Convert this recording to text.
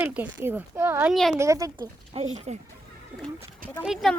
뜰게 이거. 어, 아니야, 내가 뜰게. 아니, 일단. 일단.